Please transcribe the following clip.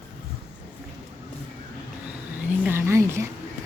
ആരെയും കാണാനില്ല.